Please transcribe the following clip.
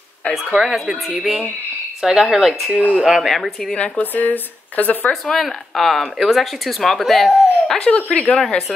Guys, Cora has been teething, so I got her like two amber teething necklaces. Because the first one, it was actually too small, but then it actually looked pretty good on her. So